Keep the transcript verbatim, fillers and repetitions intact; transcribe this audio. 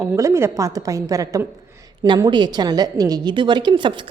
அவங்களும் இதை பார்த்து பயன்பெறட்டும். நம்முடைய சேனலை நீங்கள் இது வரைக்கும் சப்ஸ்கிரைப்